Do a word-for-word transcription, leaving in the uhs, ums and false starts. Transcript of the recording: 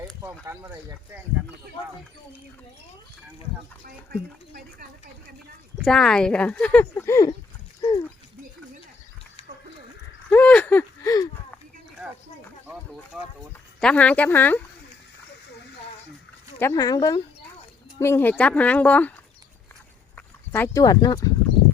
พร้อมกันมาได้อยากแซงกันมันก็เป้า ใช่ค่ะ ต่อตูดต่อตูด จับหางจับหาง จับหางเบิ้ง มิ่งให้จับหางบ่ สายจวดเนาะ